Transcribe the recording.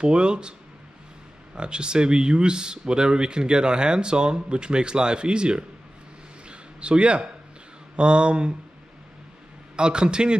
Spoiled. I just say we use whatever we can get our hands on, which makes life easier. So yeah, I'll continue.